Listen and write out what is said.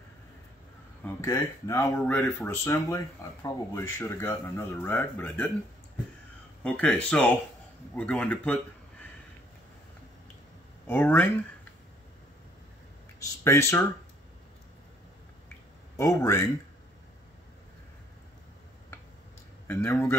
Okay, now we're ready for assembly. I probably should have gotten another rag, but I didn't. Okay, so we're going to put O-ring, spacer, O-ring, and then we're going